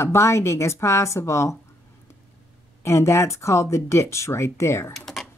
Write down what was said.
binding as possible. And that's called the ditch right there.